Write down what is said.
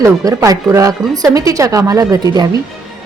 लवकर पाठपुरावा करून समितीच्या कामाला गती द्यावी.